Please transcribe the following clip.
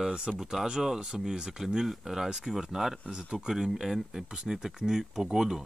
Sabotažo so mi zaklenili rajski vrtnar, zato ker jim en posnetek ni po godu.